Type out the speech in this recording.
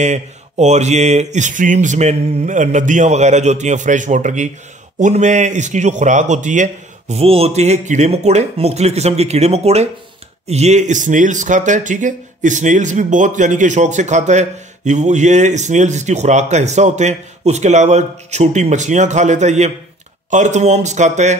और ये स्ट्रीम्स में, नदियाँ वगैरह जो होती हैं फ्रेश वाटर की, उनमें इसकी जो खुराक होती है वो होती है कीड़े मकोड़े, मुख्तलिफ किस्म के कीड़े मकोड़े। ये स्नेल्स खाता है, ठीक है, स्नेल्स भी बहुत यानी कि शौक से खाता है, ये स्नेल्स इसकी खुराक का हिस्सा होते हैं। उसके अलावा छोटी मछलियाँ खा लेता है, ये अर्थ वॉर्म्स खाता है।